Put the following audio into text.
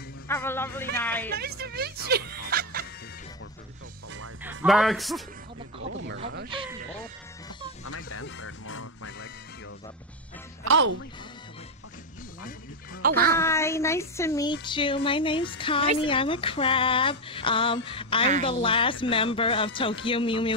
Have a lovely night. Nice to meet you. Next. I might dance there tomorrow if my leg heals up. Oh. Oh, wow. Hi, nice to meet you. My name's Connie. I'm a crab. I'm the last member of Tokyo Mew Mew.